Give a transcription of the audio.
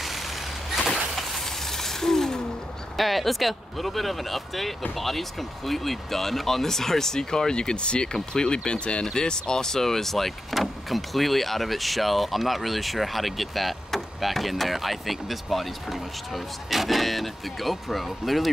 All right, let's go. A little bit of an update. The body's completely done on this RC car. You can see it completely bent in. This also is like completely out of its shell. I'm not really sure how to get that back in there. I think this body's pretty much toast. And then the GoPro literally